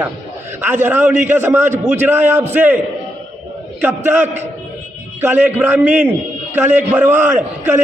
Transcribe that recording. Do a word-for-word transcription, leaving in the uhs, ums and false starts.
आज अरावली का समाज पूछ रहा है आपसे, कब तक? कल एक ब्राह्मण, कल एक भरवाड़, कल।